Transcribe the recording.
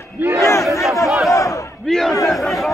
Wir sind das Volk! Wir sind das Volk!